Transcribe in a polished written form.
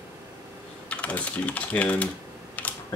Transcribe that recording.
SQ10.